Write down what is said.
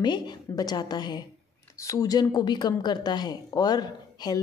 हमें बचाता है, सूजन को भी कम करता है और हेल्दी।